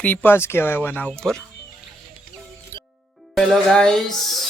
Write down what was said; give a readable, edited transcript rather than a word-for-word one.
કૃપા જ કહેવાય એના ઉપર. Hello guys.